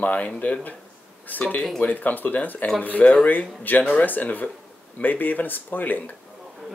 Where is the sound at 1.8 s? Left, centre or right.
Left.